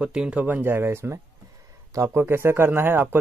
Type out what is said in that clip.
3 ठो बन जाएगा इसमें। तो आपको कैसे करना है, आपको।